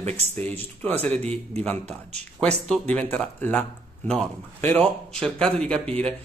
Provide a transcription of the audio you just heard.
backstage, tutta una serie di vantaggi. Questo diventerà la norma, però cercate di capire.